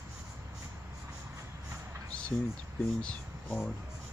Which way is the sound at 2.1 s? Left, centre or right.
Centre.